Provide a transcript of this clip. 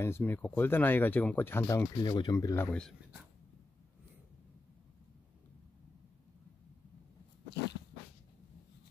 아니습니까? 골든아이가 지금 꽃이 한창 피려고 준비를 하고 있습니다.